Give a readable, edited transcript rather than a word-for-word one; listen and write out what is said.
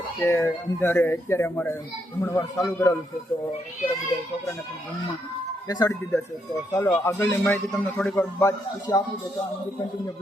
કે અંદર અત્યારે અમારે જમણવાર ચાલુ કરેલું છે, તો અત્યારે બધા છોકરાને પણ જમવા બેસાડી દીધા છે. તો ચાલો, આગળની માહિતી તમને થોડીક વાર બાદ પછી આપું, તો ત્યાં સુધી કન્ટિન્યુ.